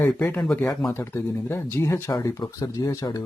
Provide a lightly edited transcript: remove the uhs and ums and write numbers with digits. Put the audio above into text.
ಈ ಪೇಟೆಂಟ್ ಬಗ್ಗೆ ಯಾಕೆ ಮಾತಾಡ್ತಾ ಇದ್ದೀನಿ ಅಂದ್ರೆ, GHRD, professor GHRD.